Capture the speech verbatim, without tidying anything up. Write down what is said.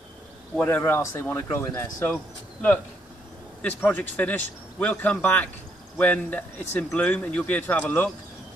Whatever else they want to grow in there. So look, this project's finished. We'll come back when it's in bloom and you'll be able to have a look.